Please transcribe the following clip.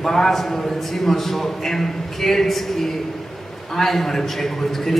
Baslu recimo so en keltski ajmrček odkrili.